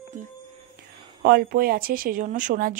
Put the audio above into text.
অল্পই আছে, সেজন্য সোনার।